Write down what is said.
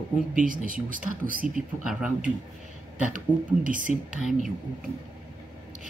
Own business, you will start to see people around you that open the same time you open.